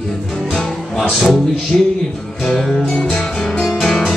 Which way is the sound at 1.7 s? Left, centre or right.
Centre.